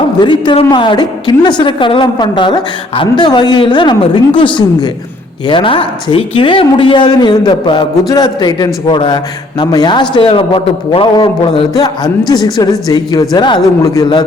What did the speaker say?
வெறித்தனமாக ஆடி கிண்ண சிறக்காடெல்லாம் பண்ணுறாரு. அந்த வகையில் தான் நம்ம ரிங்கு சிங்கு. ஏன்னா ஜெயிக்கவே முடியாதுன்னு இருந்தப்ப குஜராத் டைட்டன்ஸ் கூட நம்ம யாஷ் டயாலை போட்டு புலவம் போனதை எடுத்து 5 சிக்ஸ் அடித்து ஜெயிக்க வச்சாரு. அது உங்களுக்கு எல்லாம்.